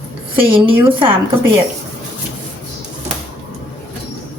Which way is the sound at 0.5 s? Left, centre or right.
Right.